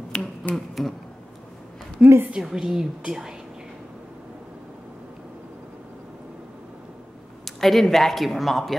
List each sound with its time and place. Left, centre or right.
0.1 s finger snapping: left
0.8 s speech: centre
2.0 s a woman's voice: right
2.4 s a woman's voice: centre
7.4 s speech: centre